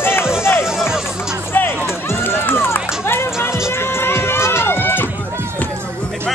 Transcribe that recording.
Stay.